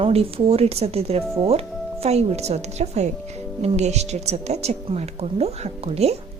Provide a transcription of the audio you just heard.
ನೋಡಿ, 4 ಇಡ್ಸೋದಿದ್ರೆ 4, 5 ಇಡ್ಸೋದಿದ್ರೆ 5, ನಿಮಗೆ ಎಷ್ಟು ಇಡ್ಸುತ್ತೆ ಚೆಕ್ ಮಾಡಿಕೊಂಡು ಹಾಕ್ಕೊಳ್ಳಿ.